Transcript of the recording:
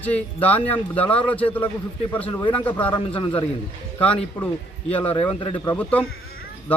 ధాన్యం దళారుల చేతులకు 50% పోయినాక ప్రారంభించడం జరిగింది. కానీ ఇప్పుడు ఇవాళ రేవంత్ రెడ్డి ప్రభుత్వం.